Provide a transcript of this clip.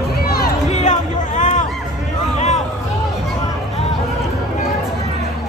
Gio, you're out! You're out!